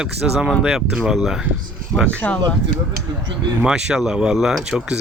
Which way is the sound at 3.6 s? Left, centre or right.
Centre.